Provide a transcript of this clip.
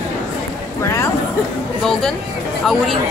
Brown. Golden. Auri.